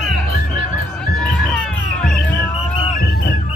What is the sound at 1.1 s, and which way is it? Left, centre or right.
Music, centre.